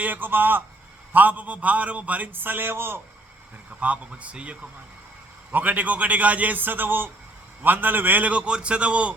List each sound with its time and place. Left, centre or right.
0.0 s a man's voice: right
3.7 s a man's voice: right